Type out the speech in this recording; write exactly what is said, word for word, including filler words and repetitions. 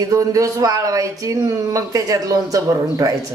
दोन दिवस वाळवायची, मग त्याच्यात लोणचं भरून ठेवायचं.